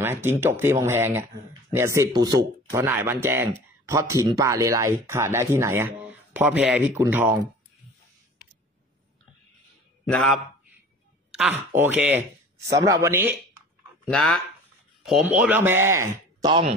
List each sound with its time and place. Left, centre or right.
0.0 s speech: centre
11.3 s speech: centre
14.1 s speech: centre
16.3 s a sound: centre